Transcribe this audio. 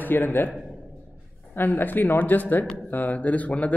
Here and there. And actually not just that, there is one other